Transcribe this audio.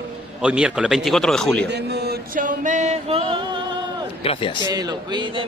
Hoy miércoles 24 de julio. Mucho mejor. Gracias. Que lo cuide.